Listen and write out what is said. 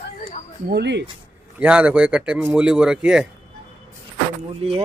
मूली। यहाँ देखो एक कट्टे में मूली बो रखी है। मूली है।